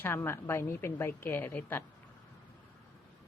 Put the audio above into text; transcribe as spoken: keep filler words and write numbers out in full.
ชำอ่ะใบนี้เป็นใบแก่เลยตัด